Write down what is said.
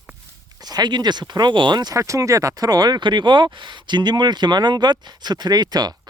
살균제 스프로곤, 살충제 다트롤, 그리고 진딧물 김하는 것 스트레이트.